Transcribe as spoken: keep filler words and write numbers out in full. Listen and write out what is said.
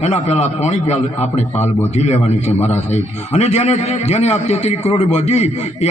એના પહેલાં પોણી પહેલાં આપણે પાલ બોધી લેવાની છે મારા સાહેબ. અને જેને જેને આ તેત્રીસ કરોડ બોધી એ.